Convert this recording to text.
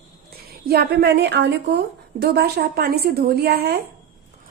यहाँ पे मैंने आंवले को 2 बार साफ पानी से धो लिया है।